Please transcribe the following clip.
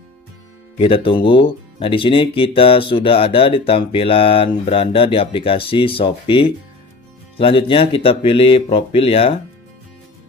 Kita tunggu. Nah, di sini kita sudah ada di tampilan beranda di aplikasi Shopee. Selanjutnya kita pilih profil ya.